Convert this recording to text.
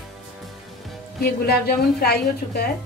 ये गुलाब जामुन फ्राई हो चुका है।